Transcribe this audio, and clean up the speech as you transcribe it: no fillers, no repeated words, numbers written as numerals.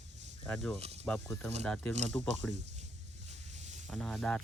આ જો બાપ કોતરમાં દાંતેરું નહોતું પકડ્યું અને આ દાંત.